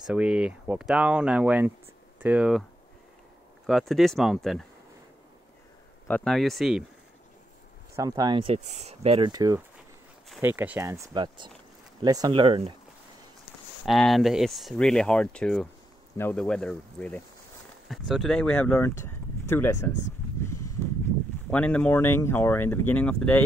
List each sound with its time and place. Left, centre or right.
0.0 s speech: centre
3.6 s speech: centre
6.0 s speech: centre
7.9 s speech: centre
13.8 s speech: centre
20.4 s a sound: centre
21.5 s speech: centre